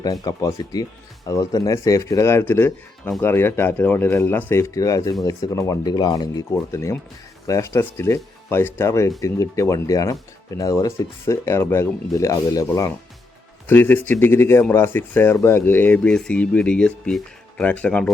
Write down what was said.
Tank capacity. അതുപോലെ തന്നെ സേഫ്റ്റിയുടെ കാര്യത്തിൽ നമുക്കറിയാം, ടാറ്റയുടെ വണ്ടികളെല്ലാം സേഫ്റ്റിയുടെ കാര്യത്തിൽ മികച്ച നിൽക്കുന്ന വണ്ടികളാണെങ്കിൽ കൂടെ തന്നെയും ക്രാഷ് ടെസ്റ്റിൽ 5 സ്റ്റാർ റേറ്റിംഗ് കിട്ടിയ വണ്ടിയാണ്. പിന്നെ അതുപോലെ 6 എയർ ബാഗും ഇതിൽ അവൈലബിൾ ആണ്. 360 degree camera, 6 air bag, ABS, EBD, ESP, traction control.